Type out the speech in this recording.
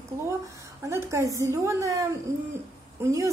Она такая зеленая, у нее